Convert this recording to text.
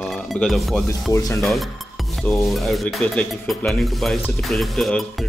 because of all these folds and all. So I would request, like, if you're planning to buy such a projector,